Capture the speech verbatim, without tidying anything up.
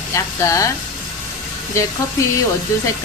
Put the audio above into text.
약간 이제 커피 원두 색깔.